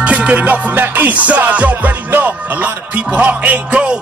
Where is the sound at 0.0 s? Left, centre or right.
Right.